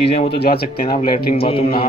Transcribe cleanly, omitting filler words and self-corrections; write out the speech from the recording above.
चीज़ें वो तो जा सकते हैं ना आप, लैट्रिन बाथरूम नहा।